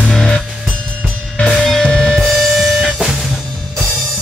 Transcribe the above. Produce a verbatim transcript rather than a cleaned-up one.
(no speech)